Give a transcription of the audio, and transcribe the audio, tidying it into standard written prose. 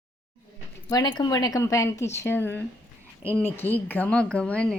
வணக்கம் வணக்கம் pan kitchen. இன்றைக்கி கம கமன்னு.